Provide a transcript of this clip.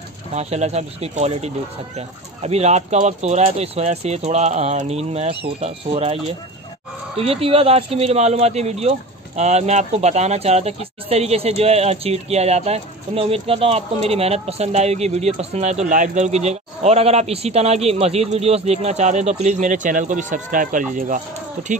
माशाल्लाह से आप इसकी क्वालिटी देख सकते हैं। अभी रात का वक्त हो रहा है तो इस वजह से ये थोड़ा नींद में है, सो रहा है ये। तो ये थी बात आज की मेरी मालूमाती वीडियो। मैं आपको बताना चाह रहा था किस तरीके से जो है चीट किया जाता है। तो मैं उम्मीद करता हूँ आपको मेरी मेहनत पसंद आई होगी। वीडियो पसंद आए तो लाइक ज़रूर कीजिएगा, और अगर आप इसी तरह की मज़ीद वीडियोस देखना चाहते हैं तो प्लीज़ मेरे चैनल को भी सब्सक्राइब कर दीजिएगा। तो ठीक।